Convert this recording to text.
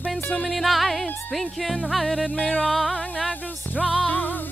Been so many nights thinking how you did me wrong. I grew strong.